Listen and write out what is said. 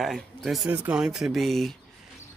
Okay, this is going to be